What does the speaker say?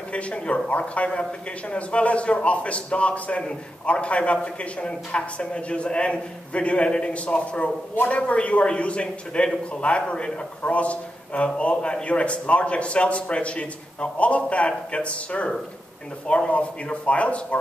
Application, your archive application, as well as your Office docs and archive application and PACS images and video editing software, whatever you are using today to collaborate across all your large Excel spreadsheets. Now, all of that gets served in the form of either files or